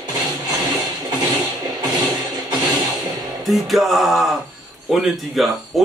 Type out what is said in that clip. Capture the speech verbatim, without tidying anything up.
Digga! Unnötiger.